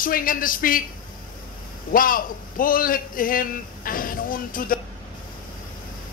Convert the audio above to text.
Swing and the speed. Wow, pulled him and onto the.